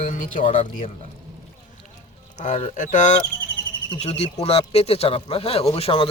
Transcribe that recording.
নিচে অর্ডার দিয়েন না। আর এটা যদি পোনা পেতে চান আপনার, হ্যাঁ অবশ্যই আমাদের।